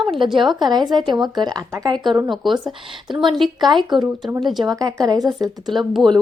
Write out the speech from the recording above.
म्हटलं जेव्हा करायचं आहे तेव्हा कर, आता काय करू नकोस. तर म्हणली काय करू? तर म्हटलं जेव्हा काय करायचं असेल तर तुला बोलवू.